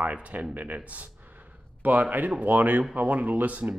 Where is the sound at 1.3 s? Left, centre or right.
Right.